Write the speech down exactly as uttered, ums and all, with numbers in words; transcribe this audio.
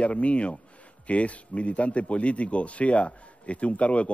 Mío, que es militante político, sea este, un cargo de